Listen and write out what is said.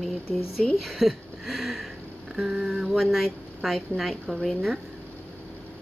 UTZ 1959 Corina.